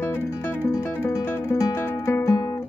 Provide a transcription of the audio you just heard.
(no speech)